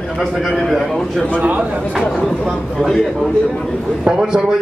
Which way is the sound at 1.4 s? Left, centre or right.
Right.